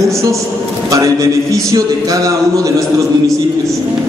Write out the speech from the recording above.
Recursos para el beneficio de cada uno de nuestros municipios.